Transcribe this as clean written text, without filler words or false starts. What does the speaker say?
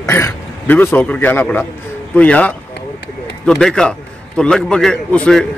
विवश होकर के आना पड़ा। तो यहाँ जो देखा तो लगभग उस